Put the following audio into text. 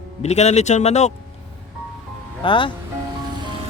Bili ka ng lechon manok. Ha?